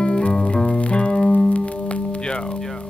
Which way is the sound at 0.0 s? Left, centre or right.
Left.